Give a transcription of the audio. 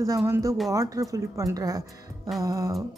இதை வந்து water fill பண்ணுற.